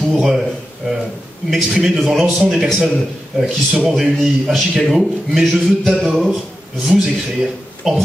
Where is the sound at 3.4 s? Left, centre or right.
Centre.